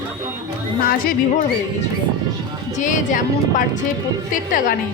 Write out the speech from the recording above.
নাচে বিভোর হয়ে গিয়েছিল। যে যেমন পারছে প্রত্যেকটা গানে।